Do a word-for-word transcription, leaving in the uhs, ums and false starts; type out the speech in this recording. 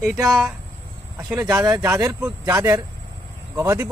এটা আসলে যাদের যাদের যাদের গবাদি।